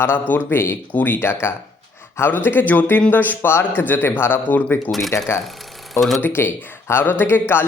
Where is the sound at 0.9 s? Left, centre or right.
Left.